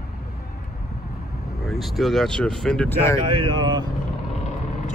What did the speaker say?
You still got your fender tag?